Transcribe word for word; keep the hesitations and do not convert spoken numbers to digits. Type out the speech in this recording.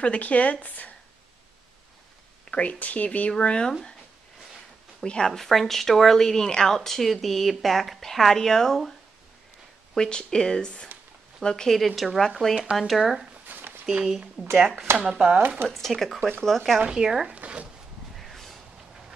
For the kids. Great T V room. We have a French door leading out to the back patio, which is located directly under the deck from above. Let's take a quick look out here.